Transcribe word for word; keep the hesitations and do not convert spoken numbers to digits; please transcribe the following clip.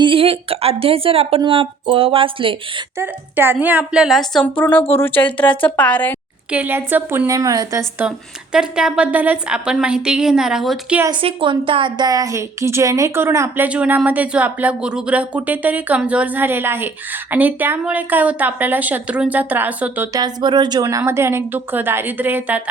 हे अध्याय जर आपण वा वाचले तर त्याने आपल्याला संपूर्ण गुरुचरित्राचं पारायण केल्याचं पुण्य मिळत असतं. तर त्याबद्दलच आपण माहिती घेणार आहोत की असे कोणता अध्याय आहे की जेणेकरून आपल्या जीवनामध्ये जो आपला गुरुग्रह कुठेतरी कमजोर झालेला आहे आणि त्यामुळे काय होतं, आपल्याला शत्रूंचा त्रास होतो, त्याचबरोबर जीवनामध्ये अनेक दुःख दारिद्र्य येतात.